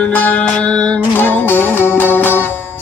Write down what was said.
Ölüm yoluna.